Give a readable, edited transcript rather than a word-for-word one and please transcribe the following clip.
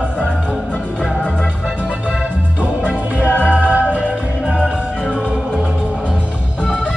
Cumbia, cumbia de mi nación.